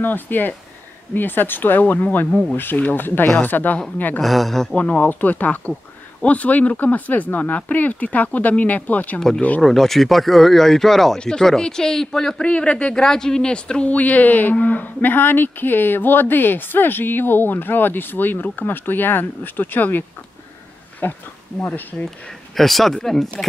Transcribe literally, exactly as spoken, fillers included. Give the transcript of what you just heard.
Je, nije sad što je on moj muž ili da ja sada njega, Aha. ono, ali to je tako. On svojim rukama sve zna napraviti, tako da mi ne plaćamo ništa. Pa dobro, znači ipak, e, ja i to radi, i to Što se radi. tiče i poljoprivrede, građevine, struje, mehanike, vode, sve živo on radi svojim rukama što ja, što čovjek, eto, moraš reći. E sad, Sve, sve.